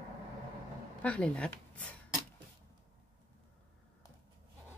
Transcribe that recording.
Par les lattes.